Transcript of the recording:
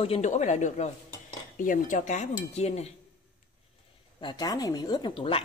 Trên đũa vậy là được rồi. Bây giờ mình cho cá vào mình chiên này. Và cá này mình ướp trong tủ lạnh.